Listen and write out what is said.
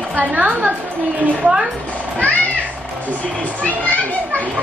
Paano magsuot ng uniform?